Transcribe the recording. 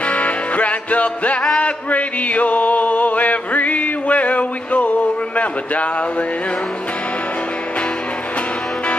Cranked up that radio everywhere we go. Remember, darling.